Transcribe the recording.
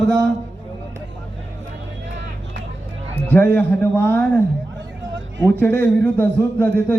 जय हनुमान उचडे विरुद्ध झुंज देतो.